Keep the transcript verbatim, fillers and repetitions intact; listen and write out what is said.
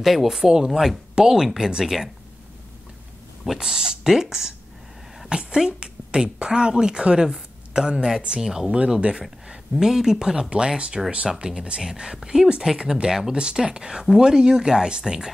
They were falling like bowling pins again. With sticks? I think they probably could have done that scene a little different. Maybe put a blaster or something in his hand, but he was taking them down with a stick. What do you guys think?